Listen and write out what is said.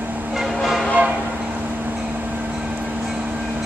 (no speech)